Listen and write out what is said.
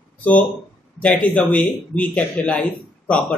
So that is the way we capitalize proper.